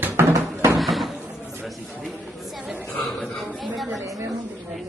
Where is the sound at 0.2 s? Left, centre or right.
Right.